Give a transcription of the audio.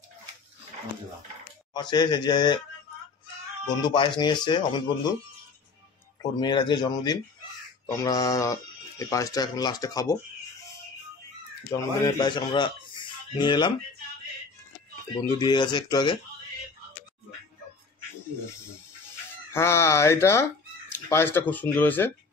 শেষ, এই যে বন্ধু পায়েস নিয়ে এসছে, অমিত বন্ধু, ওর মেয়ের আজকে জন্মদিন, তো আমরা এই পায়েসটা এখন লাস্টে খাবো। জন্মদিনের পায়েস আমরা নিয়ে এলাম, বন্ধু দিয়ে গেছে একটু আগে। হ্যাঁ, এটা পায়েসটা খুব সুন্দর হয়েছে।